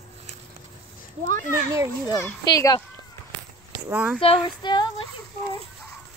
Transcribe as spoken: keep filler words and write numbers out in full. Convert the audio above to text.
Near you though. Here you go. Ron. So we're still looking for.